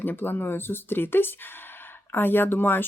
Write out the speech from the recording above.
Планую зустрітись. А я думаю,